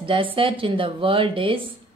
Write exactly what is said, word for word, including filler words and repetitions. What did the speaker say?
Desert in the world is.